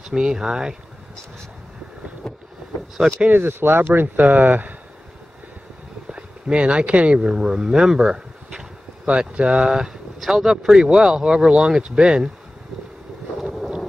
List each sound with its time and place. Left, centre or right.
0.1 s speech: centre
2.2 s boat: centre
3.3 s speech: right
6.0 s speech: centre